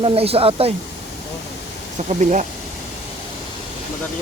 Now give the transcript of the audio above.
Na isa atay. Sa kabila. Madali.